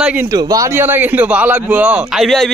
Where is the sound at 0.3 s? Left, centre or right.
Right.